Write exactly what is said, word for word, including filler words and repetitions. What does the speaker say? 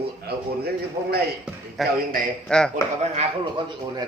เอาโอนเงินที่พงได้เจ้ายังไง อ่ะ โอนกลับไปหาเขาหรือเขาจะโอนให้